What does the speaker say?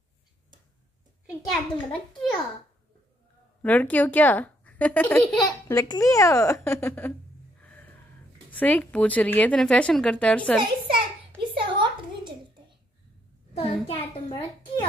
क्या तुम लड़की हो? लड़की हो क्या? लड़की हो। सही पूछ रही है, इतने फैशन करता है और सर। इससे होठ नहीं जलते। तो क्या तुम लड़की हो?